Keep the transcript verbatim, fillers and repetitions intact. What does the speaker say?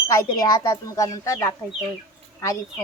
काहीतरी आता तुमका नंतर दाखवतोय. आधी.